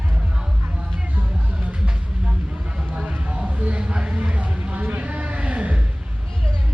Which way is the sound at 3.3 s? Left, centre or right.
Right.